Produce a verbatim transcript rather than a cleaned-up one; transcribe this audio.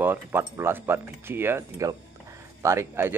Baut empat belas empat biji ya, tinggal tarik aja.